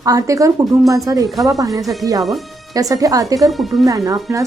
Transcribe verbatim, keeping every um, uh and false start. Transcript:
आळतेकर कुटुंबाचा देखावा पाहण्यासाठी यावं. यासाठी आळतेकर कुटुंबियांना आपणास.